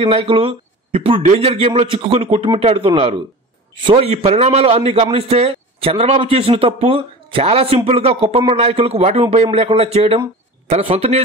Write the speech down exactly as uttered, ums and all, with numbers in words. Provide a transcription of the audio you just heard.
నాయకులు ఇప్పుడు danger game లో చిక్కుకుని కొట్టుమిట్టాడుతున్నారు. సో ఈ పరిణామాలు అన్ని గమనిస్తే చంద్రబాబు చేసిన తప్పు చాలా సింపుల్ గా కుప్పంలో నాయకులకు ఓటమి భయం లేకుండా చేయడం, తన సొంత.